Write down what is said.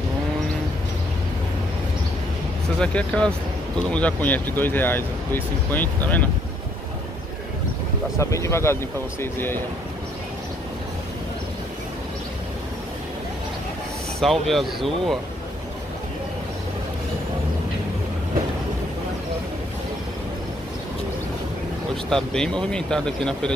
Essas aqui é aquelas todo mundo já conhece, de R$ 2, R$ 2,50, tá vendo? Passar bem devagarzinho pra vocês verem aí, ó. Salve azul, ó. Hoje tá bem movimentado aqui na Feira.